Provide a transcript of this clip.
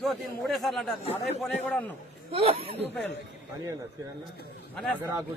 2 3 మూడే సార్లు అంటారు. అడైపోనే కూడా అన్నాం. 2 రూపాయలు.